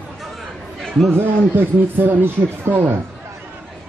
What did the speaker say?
Muzeum Technik Ceramicznych w Kole.